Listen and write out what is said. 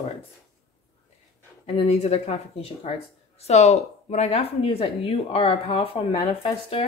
And then these are the clarification cards. So what I got from you is that you are a powerful manifester.